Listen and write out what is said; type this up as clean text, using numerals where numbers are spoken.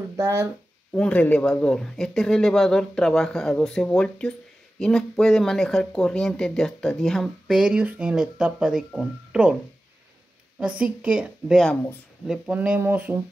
Soldar un relevador. Este relevador trabaja a 12 voltios y nos puede manejar corrientes de hasta 10 amperios en la etapa de control. Así que veamos, le ponemos un